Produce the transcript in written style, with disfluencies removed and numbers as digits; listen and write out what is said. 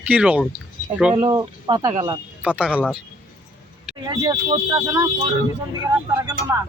কি রং? এটা হলো পাতা কালার। পাতা কালার। এই যে কোর্টটা আছে না, কোর্টের পিছন দিকে রাস্তাটা গেল না।